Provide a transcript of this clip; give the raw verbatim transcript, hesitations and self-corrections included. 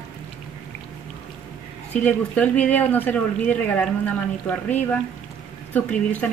Si les gustó el video, no se les olvide regalarme una manito arriba, suscribirse a mi